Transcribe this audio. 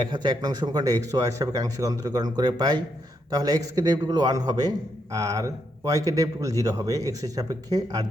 দেখা যাচ্ছে 1 নং সমীকরণটা এক্স ওয়াই সাপেক্ষে আংশিক অন্তরীকরণ করে পাই। তাহলে এক্সকে ডেরিভেটিভ ওয়ান হবে আর ওয়াইকে ডেরিভেটিভ জিরো হবে এক্সের সাপেক্ষে, আর।